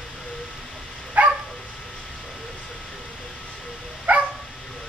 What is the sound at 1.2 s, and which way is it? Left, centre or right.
Dog, right.